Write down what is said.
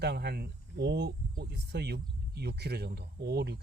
당 한 5에서 6kg 정도, 5,